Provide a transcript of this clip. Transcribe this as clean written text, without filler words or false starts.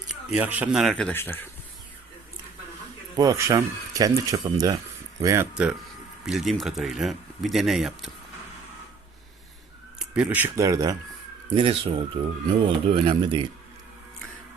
İyi akşamlar arkadaşlar. Bu akşam kendi çapımda veyahut da bildiğim kadarıyla bir deney yaptım. Bir ışıklarda neresi olduğu, ne olduğu önemli değil.